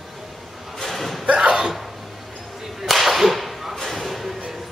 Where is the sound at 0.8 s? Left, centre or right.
Centre.